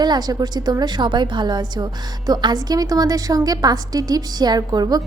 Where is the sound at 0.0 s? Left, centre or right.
Right.